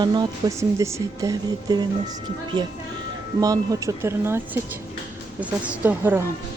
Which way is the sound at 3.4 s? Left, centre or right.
Centre.